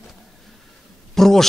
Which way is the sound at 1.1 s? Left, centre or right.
Centre.